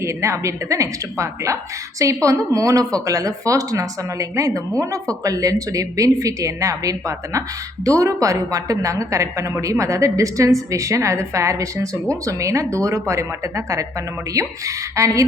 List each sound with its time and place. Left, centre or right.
0.0 s a woman's voice: right
14.9 s a woman's voice: right